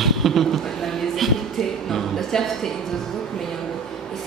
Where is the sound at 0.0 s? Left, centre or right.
Centre.